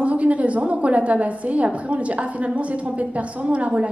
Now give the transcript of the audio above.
Sans aucune raison, donc on l'a tabassé et après on a dit ah finalement on s'est trompé de personne, on l'a relâché.